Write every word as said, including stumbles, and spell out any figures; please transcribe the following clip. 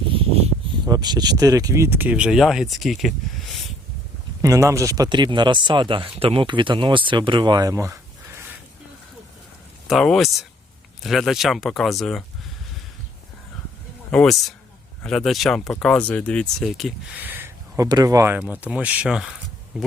Вообще чотири квітки, вже ягід скільки. Ну, нам же ж потрібна розсада, тому квітоноси обриваємо. Та ось глядачам показую. Ось глядачам показую, дивіться, які обриваємо, тому що.